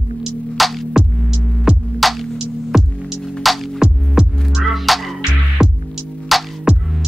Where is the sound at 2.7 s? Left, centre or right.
Centre.